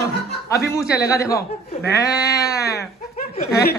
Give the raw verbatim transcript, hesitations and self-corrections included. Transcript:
अभी मुंह चलेगा देखो। मैं।